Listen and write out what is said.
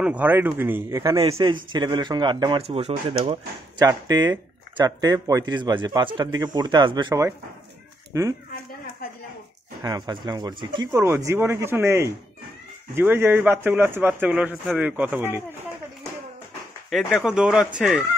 ঘরেই ঢুকিনি, এখানে এসে ছেলেপেলের সঙ্গে আড্ডা মারছি বসে বসে। দেখো 4:35 বাজে, 5টার দিকে পড়তে আসবে সবাই। হ্যাঁ, ফাজলাম করছি, কি করবো, জীবনে কিছু নেই। জীবনে যে ওই বাচ্চাগুলো আসছে, বাচ্চাগুলোর সাথে কথা বলি। এই দেখো দৌড়াচ্ছে।